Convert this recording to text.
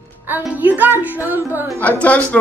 You got jump on. I touched the